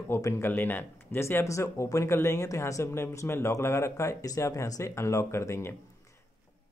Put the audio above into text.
Open कर लेना है। जैसे आप इसे ओपन कर लेंगे तो यहाँ से अपने इसमें लॉक लगा रखा है, इसे आप यहाँ से अनलॉक कर देंगे।